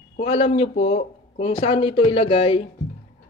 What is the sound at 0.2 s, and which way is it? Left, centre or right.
A man's voice, left.